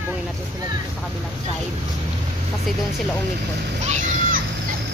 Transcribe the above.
Bungin natin sila dito sa kabilang side. Kasi doon sila umikot.